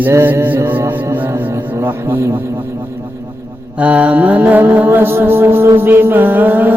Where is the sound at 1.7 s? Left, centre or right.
Right.